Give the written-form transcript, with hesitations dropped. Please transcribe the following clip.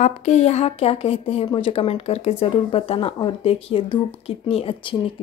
आपके यहाँ क्या कहते हैं मुझे कमेंट करके ज़रूर बताना। और देखिए धूप कितनी अच्छी निकली।